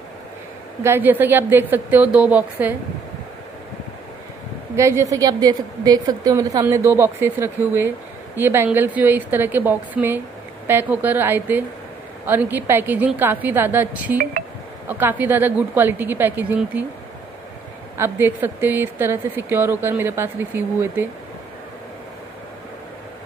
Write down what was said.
Guys जैसा कि आप देख सकते हो दो बॉक्स है। गाइस जैसे कि आप देख सकते हो मेरे सामने दो बॉक्सेस रखे हुए। ये बैंगल्स जो है इस तरह के बॉक्स में पैक होकर आए थे और इनकी पैकेजिंग काफ़ी ज़्यादा अच्छी और काफ़ी ज़्यादा गुड क्वालिटी की पैकेजिंग थी। आप देख सकते हो ये इस तरह से सिक्योर होकर मेरे पास रिसीव हुए थे।